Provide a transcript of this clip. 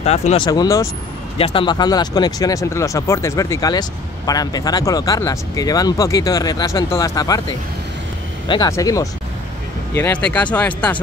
Hace unos segundos ya están bajando las conexiones entre los soportes verticales para empezar a colocarlas, que llevan un poquito de retraso en toda esta parte. Venga, seguimos. Y en este caso, a estas